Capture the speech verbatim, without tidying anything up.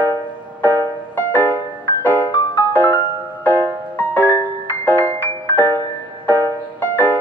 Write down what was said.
(no speech)